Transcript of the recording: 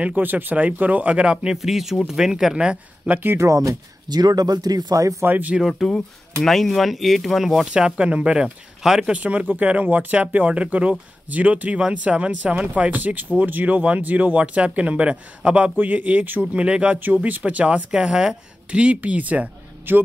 को सब्सक्राइब करो अगर आपने free suit win करना है लकी ड्रॉ में। 03355029181 व्हाट्सएप का नंबर है। हर कस्टमर को कह रहा हूँ व्हाट्सएप पे ऑर्डर करो। 03177564010 व्हाट्सएप के नंबर है। अब आपको ये एक सूट मिलेगा 2450 का है, 3 पीस है।